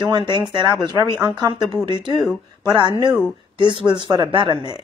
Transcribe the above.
Doing things that I was very uncomfortable to do, but I knew this was for the betterment.